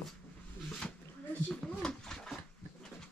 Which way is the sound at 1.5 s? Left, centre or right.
Centre.